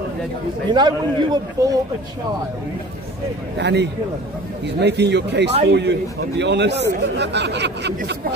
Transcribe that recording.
You know when you abort a child? Danny, he's making your case for you, I'll be honest.